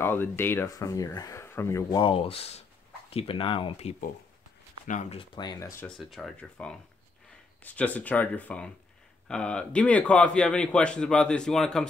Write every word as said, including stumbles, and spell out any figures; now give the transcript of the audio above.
All the data from your from your walls. Keep an eye on people. No, I'm just playing. That's just a charger phone. It's just a charger phone. Uh, give me a call if you have any questions about this. You wanna come